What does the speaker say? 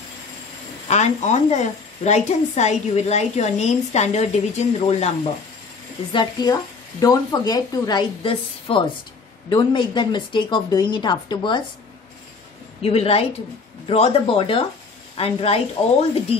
And on the right hand side, you will write your name, standard, division, roll number. Is that clear? Don't forget to write this first. Don't make that mistake of doing it afterwards. You will write, draw the border and write all the details.